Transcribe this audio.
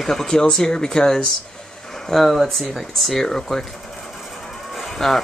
A couple kills here because, let's see if I can see it real quick. Not